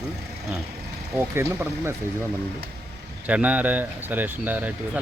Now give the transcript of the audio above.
Okay എന്ന് പറഞ്ഞിട്ട് message വന്നിട്ടുണ്ട്. ചേട്ടൻ ആരെ, സലേഷിന്റെ ആരായിട്ട് വരും?